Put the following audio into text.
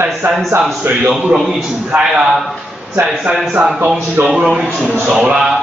在山上水容不容易煮开啦？在山上东西容不容易煮熟啦？